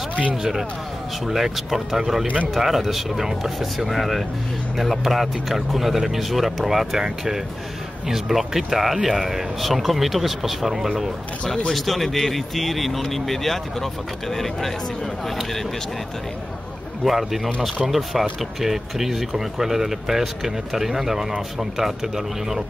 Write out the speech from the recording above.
Spingere sull'export agroalimentare. Adesso dobbiamo perfezionare nella pratica alcune delle misure approvate anche in Sblocca Italia e sono convinto che si possa fare un bel lavoro. Ecco, la questione dei ritiri non immediati però ha fatto cadere i prezzi come quelli delle pesche nettarine. Guardi, non nascondo il fatto che crisi come quelle delle pesche nettarine andavano affrontate dall'Unione Europea.